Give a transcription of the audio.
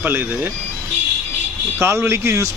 இது கால் வலிக்கும் யூஸ்.